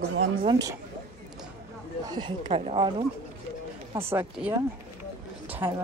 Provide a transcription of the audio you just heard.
Geworden sind. Keine Ahnung. Was sagt ihr? Teilweise.